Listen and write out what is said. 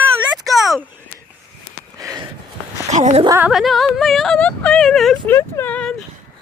Let's go. Kanalıma abone olmayı unutmayınız lütfen.